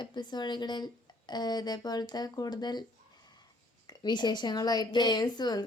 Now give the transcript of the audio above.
എപ്പിസോഡുകളിൽ ഇതേപോലത്തെ കൂടുതൽ വിശേഷങ്ങളായിട്ട് ഗെയിംസും.